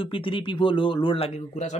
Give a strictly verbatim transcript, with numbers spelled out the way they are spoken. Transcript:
P three P four load लागेको कुरा।